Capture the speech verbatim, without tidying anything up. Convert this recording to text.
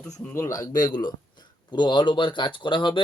কত সুন্দর লাগবে এগুলো, পুরো অল ওভার কাজ করা হবে।